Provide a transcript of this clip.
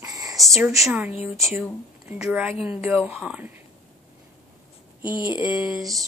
Search on YouTube Dragon Gohan. He is